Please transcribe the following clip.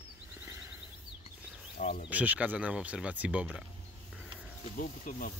Ale Przeszkadza nam w obserwacji bobra. Byłby to na.